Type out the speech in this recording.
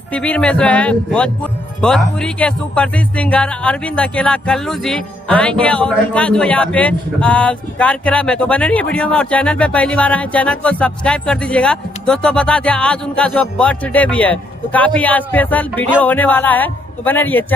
शिविर में जो है भोजपुरी के सुप्रसिद्ध सिंगर अरविंद अकेला कल्लू जी आएंगे और उनका जो यहाँ पे कार्यक्रम है, तो बने रहिए वीडियो में। और चैनल पे पहली बार आए, चैनल को सब्सक्राइब कर दीजिएगा। दोस्तों बता दें आज उनका जो बर्थडे भी है, तो काफी स्पेशल वीडियो होने वाला है, तो बने रहिए।